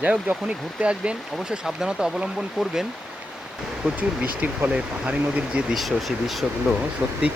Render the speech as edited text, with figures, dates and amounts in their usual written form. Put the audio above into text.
যাই হোক, যখনই ঘুরতে আসবেন অবশ্যই সাবধানতা অবলম্বন করবেন। প্রচুর বৃষ্টির ফলে পাহাড়ি নদীর যে দৃশ্য, সেই দৃশ্যগুলো সত্যিই।